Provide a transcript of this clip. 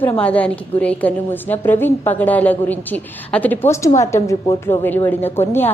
ప్రమాదానికి గురై కన్నుమూసిన ప్రవీణ్ పగడాల గురించి అతడి పోస్టుమార్టం రిపోర్టులో వెలువడిన కొన్ని.